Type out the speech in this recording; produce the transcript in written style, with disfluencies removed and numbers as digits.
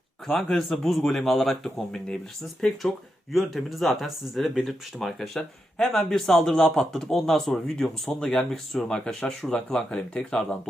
Klan kalesine buz golemi alarak da kombinleyebilirsiniz. Pek çok yöntemini zaten sizlere belirtmiştim arkadaşlar. Hemen bir saldırı daha patlatıp ondan sonra videomun sonuna gelmek istiyorum arkadaşlar. Şuradan klan kalemi tekrardan